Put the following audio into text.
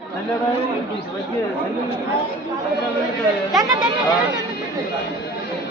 দেন না, দেন না, দেন না, দেন না।